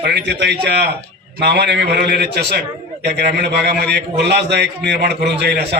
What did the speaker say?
प्रणितीताईच्या नावाने मी भरवलेले चषक या ग्रामीण भागामध्ये एक उल्हासदायक निर्माण करून जाईल असा.